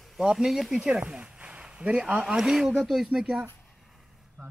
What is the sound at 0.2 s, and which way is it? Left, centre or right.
Speech, centre.